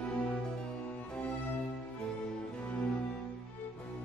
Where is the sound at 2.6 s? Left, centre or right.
Left.